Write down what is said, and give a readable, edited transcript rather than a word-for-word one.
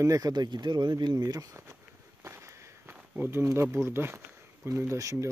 Ne kadar gider onu bilmiyorum. Odun da burada. Bunu da şimdi.